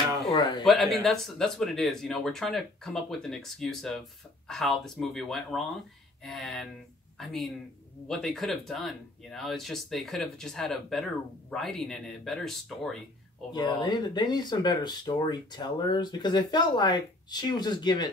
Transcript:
Right. But I mean, that's what it is. You know, we're trying to come up with an excuse of how this movie went wrong, and I mean, what they could have done, you know, it's just they could have just had a better writing in it, better story overall. Yeah, they need some better storytellers, because it felt like she was just giving